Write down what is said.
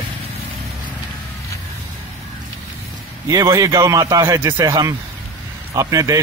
ये वही गौ माता है जिसे हम अपने देश।